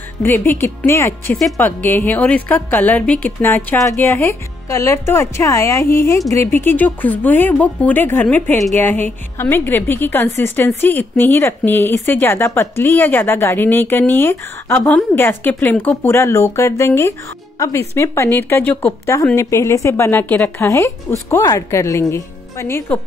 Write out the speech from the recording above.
Gravy कितने अच्छे से पक गए हैं और इसका कलर भी कितना अच्छा आ गया है। कलर तो अच्छा आया ही है, ग्रेवी की जो खुशबू है वो पूरे घर में फैल गया है। हमें ग्रेवी की कंसिस्टेंसी इतनी ही रखनी है, इससे ज़्यादा पतली या ज़्यादा गाढ़ी नहीं करनी है। अब हम गैस के फ्लेम को पूरा लो कर देंगे। अब इसमें पनीर का जो कोफ्ता हमने पहले से बना के रखा है उसको ऐड कर लेंगे। पनीर कोफ्ता।